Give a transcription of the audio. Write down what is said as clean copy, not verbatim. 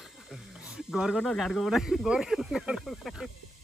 घरको न घाटको बनाइ। घर।